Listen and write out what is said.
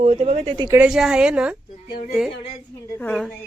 ते बघा, ते तिकडे जे आहे ना. तेवढे तेवढेच हिंडत.